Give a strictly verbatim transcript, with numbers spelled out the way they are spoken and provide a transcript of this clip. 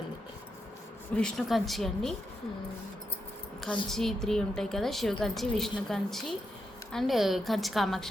విష్ణు కంచి అండి. కంచి త్రీ ఉంటాయి కదా, శివ కంచి, విష్ణు కంచి అండ్ కంచి కామాక్షి.